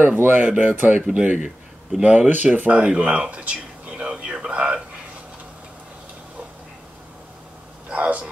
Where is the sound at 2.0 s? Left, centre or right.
Right.